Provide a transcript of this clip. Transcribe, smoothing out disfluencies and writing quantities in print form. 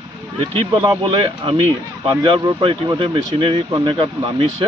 ভেটি বনাবলৈ আমি পাঞ্জাৱৰ পৰা ইতিমধ্যে মেচিনেৰী কন্যাকাত নামিছে।